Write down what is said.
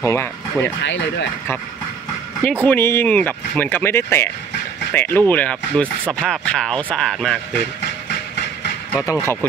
ผมว่าคู่เนี้ย ใช้เลยด้วย ครับ ยิ่งคู่นี้ยิ่งแบบเหมือนกับไม่ได้แตะลู่เลยครับ ดูสภาพขาวสะอาดมากพื้น ก็ต้องขอบคุณ